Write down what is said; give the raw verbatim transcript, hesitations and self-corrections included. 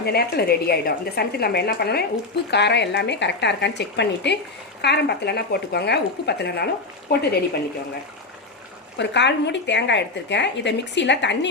கொஞ்ச நேரத்தில் ரெடி ஆகிடும். இந்த சமயத்தில் நம்ம என்ன பண்ணணும், உப்பு காரம் எல்லாமே கரெக்டாக இருக்கான்னு செக் பண்ணிவிட்டு காரம் பத்தலைன்னா போட்டுக்கோங்க, உப்பு பத்தலைனாலும் போட்டு ரெடி பண்ணிக்கோங்க. ஒரு கால் மூடி தேங்காய் எடுத்திருக்கேன். இதை மிக்சியில் தண்ணி.